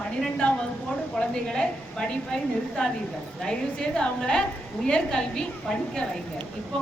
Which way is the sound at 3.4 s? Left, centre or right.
Centre.